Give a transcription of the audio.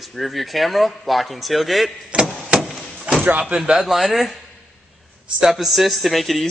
Rear view camera, locking tailgate, drop-in bed liner, step assist to make it easy.